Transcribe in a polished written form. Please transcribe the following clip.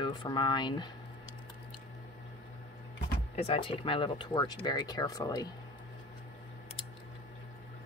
For mine, is I take my little torch very carefully.